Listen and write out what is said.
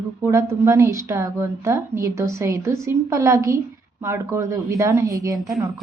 ಕೂಡ ತುಂಬಾ ಇಷ್ಟ ಆಗುವಂಥ ನೀರು ದೋಸೆ ಇದು. ಸಿಂಪಲ್ಲಾಗಿ ಮಾಡ್ಕೊಳ್ಳೋದು ವಿಧಾನ ಹೇಗೆ ಅಂತ ನೋಡ್ಕೊ.